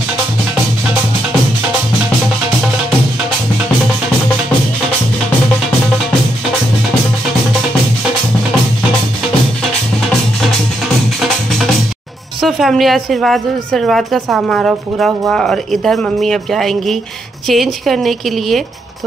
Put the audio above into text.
So family आशीर्वाद का समारोह पूरा हुआ और इधर मम्मी अब जाएंगी चेंज करने के लिए।